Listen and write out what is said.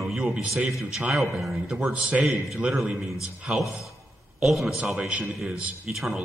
You will be saved through childbearing. The word saved literally means health. Ultimate salvation is eternal.